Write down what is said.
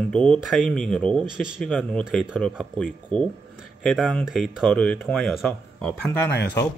정도 타이밍으로 실시간으로 데이터를 받고 있고 해당 데이터를 통하여서 판단하여서.